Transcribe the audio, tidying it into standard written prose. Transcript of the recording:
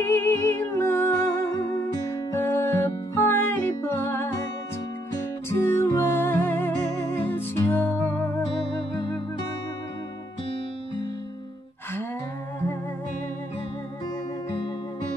Love a pretty bird to rest your head.